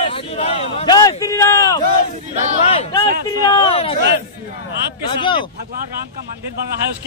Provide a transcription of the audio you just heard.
जय श्री राम, जय श्री राम। आपके सामने भगवान राम का मंदिर बन रहा है, उसके।